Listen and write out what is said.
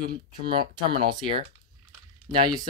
terminals here. Now you